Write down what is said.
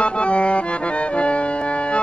(no speech)